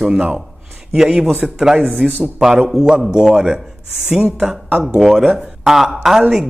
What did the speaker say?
E aí você traz isso para o agora. Sinta agora a alegria.